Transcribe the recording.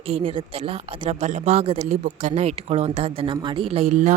ಏನಿರುತ್ತಲ್ಲ ಅದರ ಬಲಭಾಗದಲ್ಲಿ ಬುಕ್ಕನ್ನು ಇಟ್ಕೊಳ್ಳುವಂತಹದ್ದನ್ನು ಮಾಡಿ. ಇಲ್ಲ ಇಲ್ಲ.